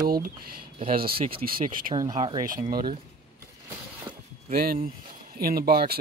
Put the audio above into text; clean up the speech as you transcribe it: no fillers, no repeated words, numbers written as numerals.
Build that has a 66 turn hot racing motor. Then in the box